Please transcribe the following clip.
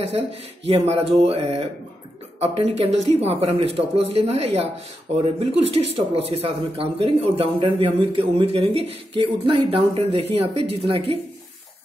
Cell. ये हमारा जो up trend candle थी वहां पर हमने स्टॉप लॉस लेना है या और बिल्कुल strict stop loss के साथ हमें काम करेंगे। और डाउन ट्रेंड भी हम उम्मीद करेंगे कि उतना ही डाउन ट्रेंड देखिए यहाँ पे जितना कि।